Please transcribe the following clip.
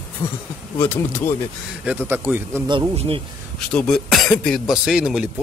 в этом доме. Это такой наружный, чтобы перед бассейном или